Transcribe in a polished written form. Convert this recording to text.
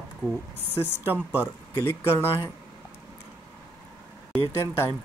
आपको सिस्टम पर क्लिक करना है, date and time.